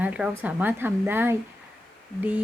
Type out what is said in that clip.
เราสามารถทำได้ ดี